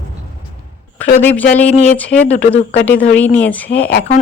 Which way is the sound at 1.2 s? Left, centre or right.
Centre.